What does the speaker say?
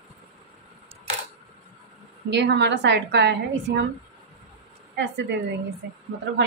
ये हमारा साइड का आया है, इसे हम ऐसे दे देंगे इसे, मतलब।